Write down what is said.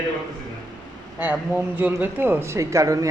হ্যাঁ, মোম জ্বলবে তো সেই কারণে।